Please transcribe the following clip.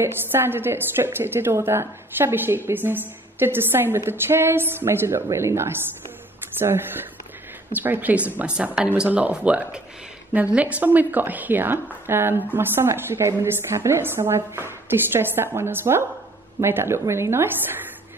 Sanded it, stripped it, did all that shabby chic business. Did the same with the chairs, made it look really nice. So I was very pleased with myself, and it was a lot of work. Now the next one we've got here, my son actually gave me this cabinet, so I've destressed that one as well, made that look really nice.